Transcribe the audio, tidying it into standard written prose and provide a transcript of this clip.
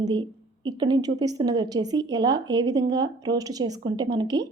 ఇక్కడ నేను చూపిస్తున్నది వచ్చేసి ఎలా ఏ విధంగా రోస్ట్ చేసుకుంటే మనకి.